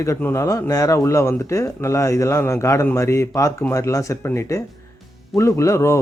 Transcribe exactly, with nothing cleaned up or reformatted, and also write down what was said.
கட்டணுன்னாலும் நேராக உள்ளே வந்துட்டு நல்லா இதெல்லாம் கார்டன் மாதிரி பார்க்கு மாதிரிலாம் செட் பண்ணிவிட்டு உள்ளுக்குள்ளே ரோ.